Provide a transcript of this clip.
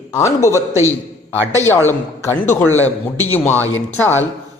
அனுபவத்தை அடையாளம் கண்டுகொள்ள முடியுமா என்றால்,